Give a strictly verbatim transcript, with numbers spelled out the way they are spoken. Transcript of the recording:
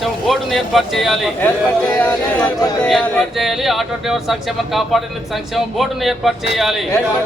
బోర్డును ఏర్పాటు చేయాలి. ఏర్పాటు చేయాలి. ఆటో డ్రైవర్ సంక్షేమాన్ని కాపాడేందుకు సంక్షేమ బోర్డును ఏర్పాటు చేయాలి.